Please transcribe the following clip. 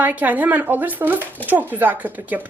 Hemen alırsanız çok güzel köpük yapıyor.